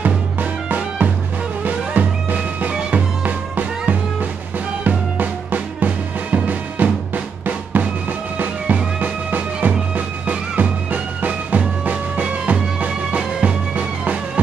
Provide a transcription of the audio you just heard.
(no speech)